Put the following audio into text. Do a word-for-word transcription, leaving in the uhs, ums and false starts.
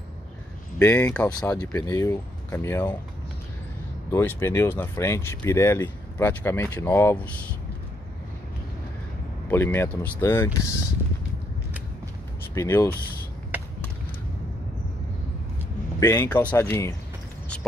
Bem calçado de pneu, caminhão. Dois pneus na frente, Pirelli praticamente novos. Polimento nos tanques. Os pneus bem calçadinho. Os